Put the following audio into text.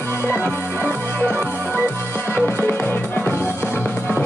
(no speech)